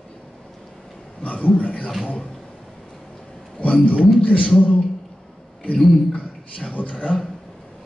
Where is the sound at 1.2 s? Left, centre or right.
Left.